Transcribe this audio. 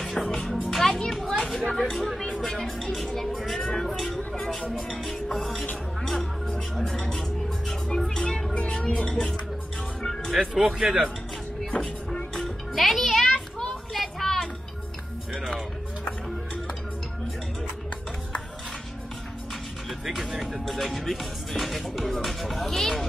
Bei mir bräuchte ich aber nur wegen meiner Stiefel. Erst hochklettern. Lenny, erst hochklettern. Genau. Der Trick ist nämlich, dass man sein Gewicht über die Ketten rüber bekommt. Geht.